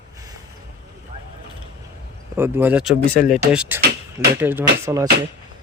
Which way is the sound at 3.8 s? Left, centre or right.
Right.